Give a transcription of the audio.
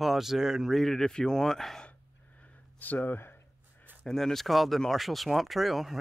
Pause there and read it if you want. So, and then it's called the Marshall Swamp Trail.